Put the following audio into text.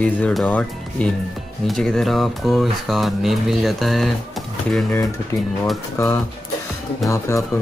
.in। नीचे की तरफ आपको इसका नेम मिल जाता है 315 वाट्स का। यहाँ पे आपको।